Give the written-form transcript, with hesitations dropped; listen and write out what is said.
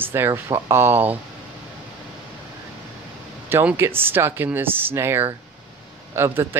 There for all. Don't get stuck in this snare of the